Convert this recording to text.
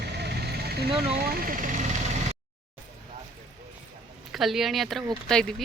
ಇನ್ನೂ ನೋವು ಅನ್ಸುತ್ತೆ. ಕಲ್ಯಾಣಿ ಹತ್ರ ಹೋಗ್ತಾ ಇದ್ದೀವಿ.